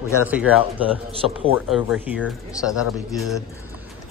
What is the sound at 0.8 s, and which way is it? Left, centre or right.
Speech, centre.